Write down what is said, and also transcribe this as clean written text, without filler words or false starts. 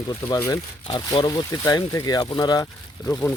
করতে পারবেন। আর পরবর্তী টাইম থেকে আপনারা রোপণ।